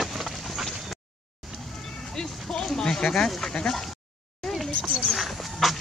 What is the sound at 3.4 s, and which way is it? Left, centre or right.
Speech, centre.